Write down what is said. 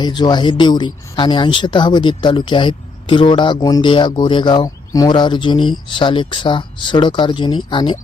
जो आहे देवरी. आणि अंशतः बाधित तालुके आहेत तिरोडा, गोंदिया, गोरेगाव, मोरार्जुनी, सालेकसा, सडक अर्जुनी आणि